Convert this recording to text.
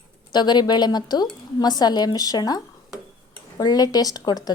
ತೊಗರಿಬೇಳೆ ಮತ್ತು ಮಸಾಲೆಯ ಮಿಶ್ರಣ ಒಳ್ಳೆ ಟೇಸ್ಟ್ ಕೊಡ್ತದೆ.